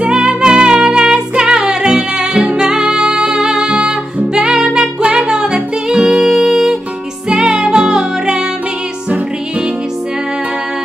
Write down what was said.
Se me desgarra el alma, pero me acuerdo de ti y se borra mi sonrisa.